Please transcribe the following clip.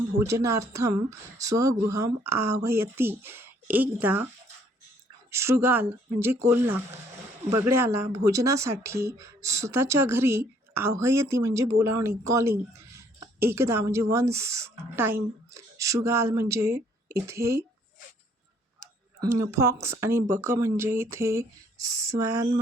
भोजनार्थं स्वगृहम् आह्वयति. एकदा शृगाल म्हणजे कोल्हा बगळ्याला भोजनासाठी स्वतःच्या घरी, आह्वयति म्हणजे बोलावणे, कॉलिंग. एकदा म्हणजे वन्स टाईम, शृगाल म्हणजे इथे फॉक्स आणि बक म्हणजे इथे स्वॅन.